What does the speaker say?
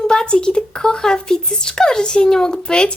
Bacik i tak kocha pizzę. Szkoda, że dzisiaj nie mógł być.